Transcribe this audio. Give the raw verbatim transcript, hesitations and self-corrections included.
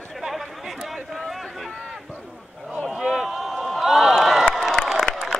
Oh, yeah.